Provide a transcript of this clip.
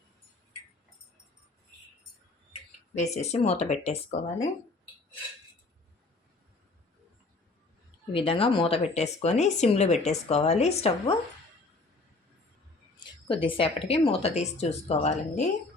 వేసేసి మూత పెట్టేసుకోవాలి. ఈ విధంగా మూత పెట్టేసుకొని సిమ్లో పెట్టేసుకోవాలి స్టవ్. కొద్దిసేపటికి మూత తీసి చూసుకోవాలండి.